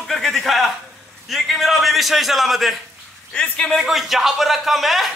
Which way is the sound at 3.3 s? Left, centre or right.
Centre.